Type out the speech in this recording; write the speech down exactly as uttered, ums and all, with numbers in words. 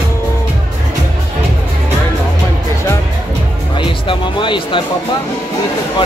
Bueno, vamos a empezar. Ahí está mamá, ahí está papá. Listos para